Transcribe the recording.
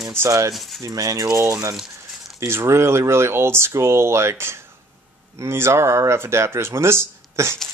Inside the manual, and then these really, really old school, like, these are RF adapters. When this,